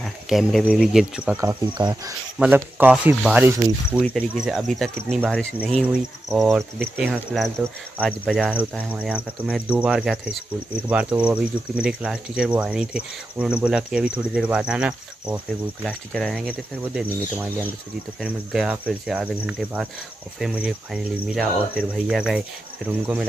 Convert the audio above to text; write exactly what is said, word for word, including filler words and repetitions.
कैमरे पे भी गिर चुका काफ़ी का, मतलब काफ़ी बारिश हुई पूरी तरीके से, अभी तक इतनी बारिश नहीं हुई। और तो देखते हैं फ़िलहाल तो आज बाज़ार होता है हमारे यहाँ का। तो मैं दो बार गया था स्कूल, एक बार तो अभी जो कि मेरे क्लास टीचर वो आए नहीं थे, उन्होंने बोला कि अभी थोड़ी देर बाद आना और फिर वो क्लास टीचर आ जाएंगे तो फिर वो दे देंगे तुम्हारे लिए अंक सूची। तो फिर मैं गया फिर से आधे घंटे बाद और फिर मुझे फाइनली मिला और फिर भैया गए, फिर उनको मिला।